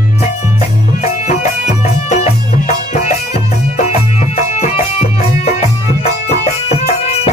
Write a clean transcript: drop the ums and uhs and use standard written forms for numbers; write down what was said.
(no speech)